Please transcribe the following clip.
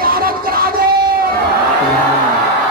زیارت کرا دے۔